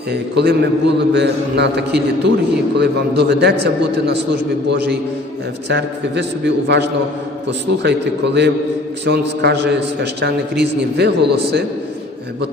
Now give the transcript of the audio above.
Коли ми були би на такій літургії, коли вам доведеться бути на службі Божій в церкві, ви собі уважно послухайте, коли ксьондз скаже, священник, різні виголоси, бо